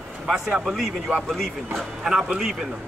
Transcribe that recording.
If I say I believe in you, I believe in you. And I believe in them.